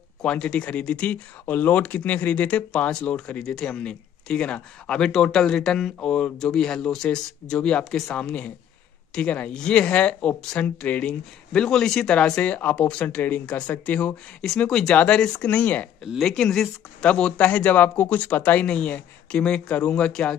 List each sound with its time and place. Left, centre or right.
0.2 s speech: centre
14.7 s speech: centre; by 15.9 s left
16.2 s speech: centre
17.0 s speech: left